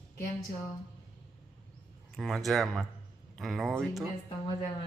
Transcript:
કેમ છો? મજામાં. ન હોય તો. જિગ્નેશ તો મજામાં.